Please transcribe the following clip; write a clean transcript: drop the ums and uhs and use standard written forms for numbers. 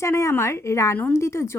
জানাই আমার আনন্দিত।